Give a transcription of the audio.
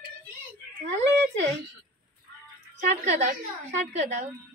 ভালো লেগেছে? শার্ট করে দাও, শার্ট করে দাও।